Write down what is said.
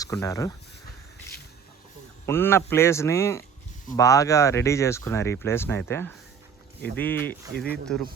చేసుకున్నారు. ఉన్న ప్లేస్ని బాగా రెడీ చేసుకున్నారు ఈ ప్లేస్ని అయితే. ఇది తూర్పు.